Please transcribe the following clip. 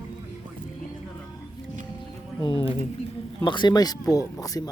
Oh. Maximize po, maximize.